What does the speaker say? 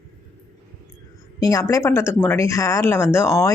நீங்கள் அப்ளை பண்ணுறதுக்கு முன்னாடி ஹேரில் வந்து ஆயில்.